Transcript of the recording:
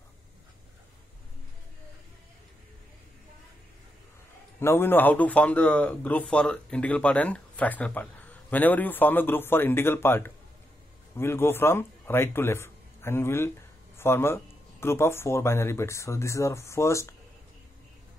Now we know how to form the group for integral part and fractional part. Whenever you form a group for integral part, we'll go from right to left and we'll form a group of 4 binary bits. So this is our first